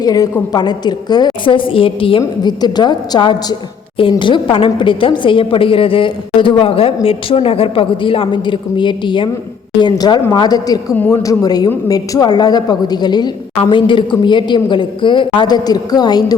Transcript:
எடுக்கும் பணத்திற்கு excess ATM withdraw charge என்று பணம் பிடித்தம் செய்யப்படுகிறது. பொதுவாக மெட்ரோ நகர் பகுதியில் அமைந்திருக்கும் ஏடிஎம் என்றால் மாதத்திற்கு 3 முறையும், மெட்ரோ அல்லாத பகுதிகளில் அமைந்திருக்கும் ஏடிஎம்களுக்கு மாதத்திற்கு 5.